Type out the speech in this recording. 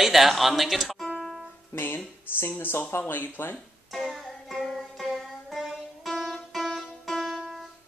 Play that on the guitar. Man, sing the solfa while you play. Do, do, do, re, mi, mi, mi.